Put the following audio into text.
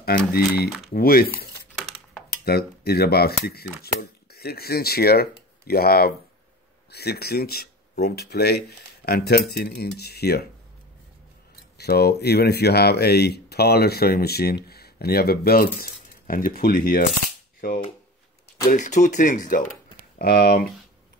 And the width that is about 6 inch. So 6 inch here, you have 6 inch room to play, and 13 inch here. So even if you have a taller sewing machine and you have a belt and you pulley here. So there is two things though.